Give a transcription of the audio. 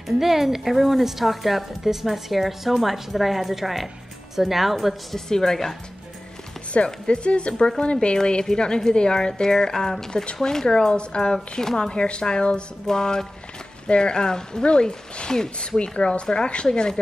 And then everyone has talked up this mascara so much that I had to try it. So now let's just see what I got. So this is Brooklyn and Bailey. If you don't know who they are, they're the twin girls of Cute Mom Hairstyles vlog. They're really cute, sweet girls. They're actually gonna